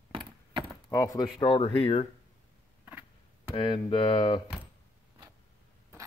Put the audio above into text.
Off of this starter here, and